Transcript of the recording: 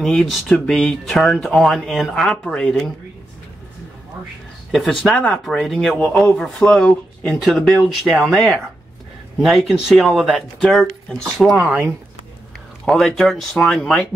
Needs to be turned on and operating. If it's not operating, it will overflow into the bilge down there. Now you can see all of that dirt and slime. All that dirt and slime might